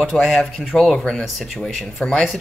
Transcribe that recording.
What do I have control over in this situation? For my